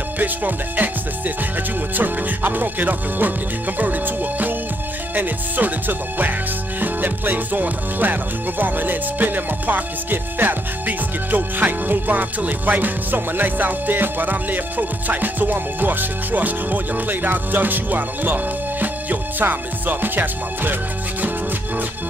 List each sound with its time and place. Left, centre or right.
0.2 s music: right
2.0 s speech: right